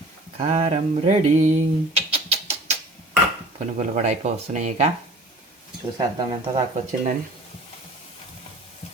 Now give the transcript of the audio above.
కారం రెడీ. పునుగులు కూడా అయిపో వస్తున్నాయి. ఇక చూసేద్దాం ఎంత దాకా వచ్చిందని.